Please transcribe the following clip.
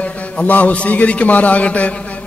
അള്ളാഹു സ്വീകരിക്കുമാറാകട്ടെ.